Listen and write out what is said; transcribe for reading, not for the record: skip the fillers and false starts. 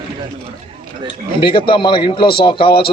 మిగతా మన ఇంట్లో కావాల్సిన.